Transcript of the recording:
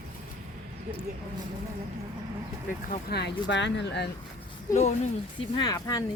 เยอะแยะไปหมดเลยนะ ไปเขาขายอยู่บ้านนั่นแหละ โลหนึ่ง 15,000.